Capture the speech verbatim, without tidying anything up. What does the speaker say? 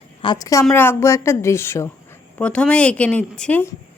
আজকে আমরা আঁকবো একটা দৃশ্য। প্রথমে এঁকে নিচ্ছি।